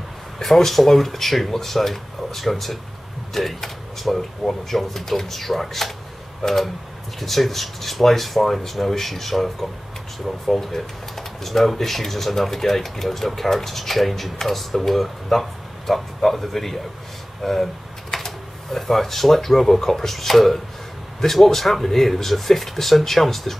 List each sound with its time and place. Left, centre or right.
0.4 s speech: centre
7.2 s speech: centre